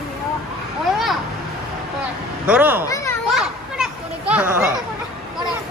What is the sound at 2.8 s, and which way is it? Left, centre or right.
Children playing, centre.